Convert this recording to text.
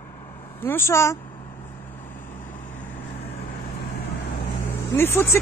Ну що? Не фуци.